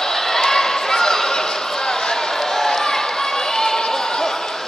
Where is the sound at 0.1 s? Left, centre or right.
Centre.